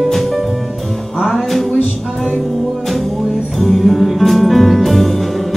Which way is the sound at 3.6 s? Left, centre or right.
Centre.